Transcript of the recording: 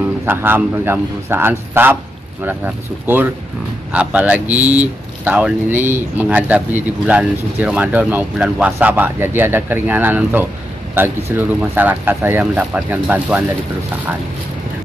Saham pemegang perusahaan, staf merasa bersyukur, apalagi tahun ini menghadapi di bulan suci Ramadan mau bulan puasa, Pak. Jadi ada keringanan untuk bagi seluruh masyarakat saya mendapatkan bantuan dari perusahaan.